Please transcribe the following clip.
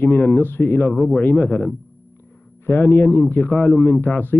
من النصف إلى الربع مثلا. ثانيا انتقال من تعصيب.